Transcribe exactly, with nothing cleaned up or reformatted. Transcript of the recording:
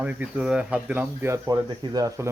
আমি ভিতরে হাত দিলাম, দেওয়ার পরে দেখি যে আসলে।